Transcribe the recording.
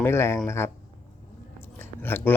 ไม่แรงนะครับ หลัก